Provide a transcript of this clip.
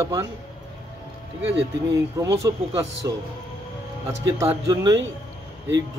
পান, ঠিক আছে, তিনি ক্রমশ প্রকাশ্য। আজকে তার জন্যই এই।